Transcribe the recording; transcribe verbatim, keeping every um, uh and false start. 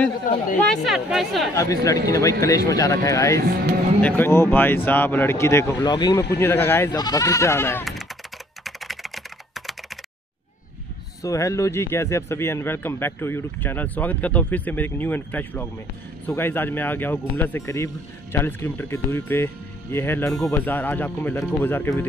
अब इस लड़की ने भाई कलेश मचा रखा है गाइस, देखो। ओ भाई साहब लड़की देखो, व्लॉगिंग में कुछ नहीं रखा गाइस, अब बकरी चराना है। सो हेलो जी, कैसे आप सभी and welcome back to YouTube channel. स्वागत करता हूँ फिर से मेरे एक new and fresh vlog में। सो गाइस आज मैं आ गया हूँ गुमला से करीब चालीस किलोमीटर की दूरी पे, ये है लरंगो बाज़ार। आज आपको मैं लरंगो बाज़ार के भी।